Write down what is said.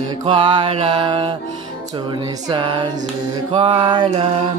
快乐，祝你生日快乐。